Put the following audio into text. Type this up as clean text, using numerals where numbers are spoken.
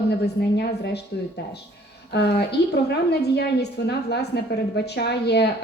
Визнання, зрештою, теж. І програмна діяльність, вона, власне, передбачає.